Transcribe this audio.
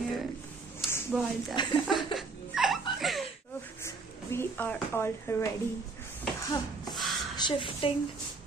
बहुत ज़्यादा। We are all ready. Shifting.